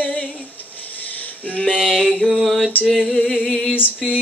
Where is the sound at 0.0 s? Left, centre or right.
Left.